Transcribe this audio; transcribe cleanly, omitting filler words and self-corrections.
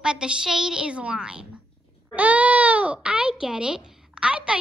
But the shade is lime. Oh, I get it. I thought